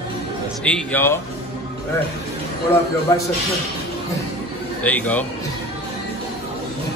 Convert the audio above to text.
Let's eat, y'all. Hey, hold up your bicep. There you go.